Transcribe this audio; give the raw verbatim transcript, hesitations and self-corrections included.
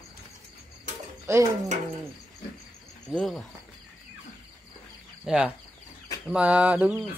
Ê, dương à. Đây à. Mà đứng.